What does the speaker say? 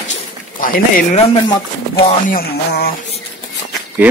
పైన ఎన్విరాన్మెంట్ మాత్రం బాని అమ్మా.